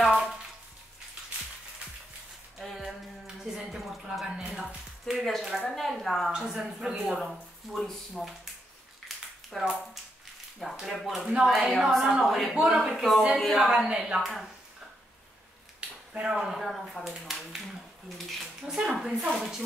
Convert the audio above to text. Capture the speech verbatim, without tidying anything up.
Però ehm, si sente molto la cannella. Se vi piace la cannella, cioè, sente è buono, buonissimo. Però, no, però è buono. No, eh, no, no, no, è buono perché si sente la cannella. Eh. Però no. Però non fa per noi. No. Quindi lo sai, non pensavo che ci